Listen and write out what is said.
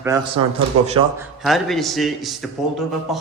Mətbəx, sanitar qovşaq, hər birisi istipoldur və bax.